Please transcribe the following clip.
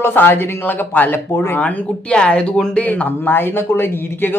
സാഹചര്യങ്ങളൊക്കെ പലപ്പോഴും ആൺകുട്ടി ആയതുകൊണ്ട് നന്നായി എന്നൊക്കെയുള്ള രീതിക്കൊക്കെ.